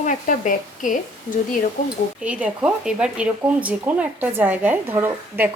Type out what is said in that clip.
একটা ব্যাগকে যদি এরকম, এই দেখো, এবার এরকম যে কোনো একটা জায়গায় ধরো দেখো।